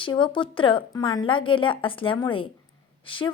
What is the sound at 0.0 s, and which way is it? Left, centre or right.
A woman's voice, centre.